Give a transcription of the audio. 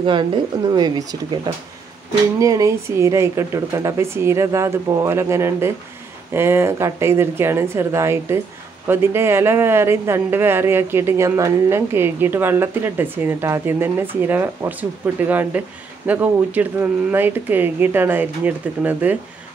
കണ്ട് ഒന്ന് വേവിച്ചെടുക്കുക കേട്ടോ. പിന്നെയാണ് ഈ ചീര അതിലേക്ക് ഇട്ട് കൊടുക്കേണ്ടത്. അപ്പോൾ ചീര ഇതാ അതുപോലെ അങ്ങനെ ഉണ്ട് കട്ട് ചെയ്തെടുക്കുകയാണ് ചെറുതായിട്ട്. അപ്പോൾ ഇതിന്റെ ഇല വേറെയും തണ്ട് വേറെ ആക്കിയിട്ട് ഞാൻ നല്ല കഴുകിയിട്ട് വെള്ളത്തിലിട്ട് ചെയ്യുന്നിട്ട് ആദ്യം തന്നെ ചീര കുറച്ച് ഉപ്പിട്ട് കണ്ട് ഇതൊക്കെ ഊറ്റിയെടുത്ത് നന്നായിട്ട് കഴുകിയിട്ടാണ് അരിഞ്ഞെടുത്തിരിക്കുന്നത്.